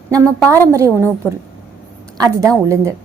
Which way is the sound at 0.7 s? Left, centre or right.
Centre.